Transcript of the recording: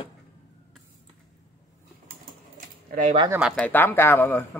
Ở đây bán cái mạch này 8k mọi người.